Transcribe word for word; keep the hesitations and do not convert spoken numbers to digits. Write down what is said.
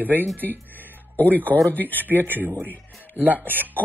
Eventi o ricordi spiacevoli. La